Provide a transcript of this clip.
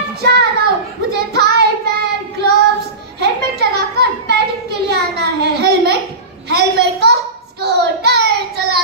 जा रहा हूँ, मुझे Thai pad, gloves, helmet लगाकर बैटिंग के लिए आना है। हेलमेट? हेलमेट तो स्कूटर चला।